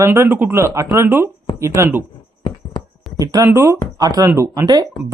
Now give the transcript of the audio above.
రెండు రెండు కుట్లు, అటు రెండు ఇటు రెండు, ఇటు రెండు అటు రెండు, అంటే.